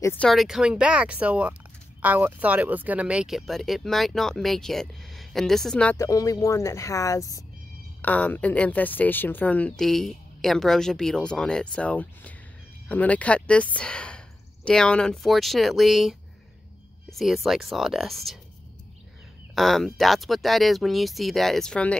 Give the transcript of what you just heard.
It started coming back, so I thought it was going to make it, but it might not make it. And this is not the only one that has an infestation from the ambrosia beetles on it. So I'm going to cut this down, unfortunately. See, it's like sawdust. That's what that is when you see that. It's from the